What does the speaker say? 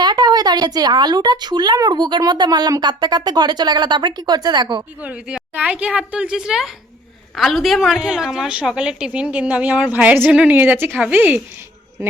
এটা হয়ে দাঁড়িয়েছে, আলুটা ছুললাম, ওর বুকের মধ্যে মারলাম, কাঁদতে কাঁদতে ঘরে চলে গেল। তারপরে কি করছে দেখো। কি করবি তুই? গায়ে কি হাত তুলছিস রে? আলু দিয়ে মার খেলো। আমার সকালের টিফিন কিন্তু আমি আমার ভাইয়ের জন্য নিয়ে যাচ্ছি, খাবি?